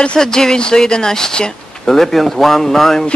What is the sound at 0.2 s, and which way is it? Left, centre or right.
A man's voice, centre.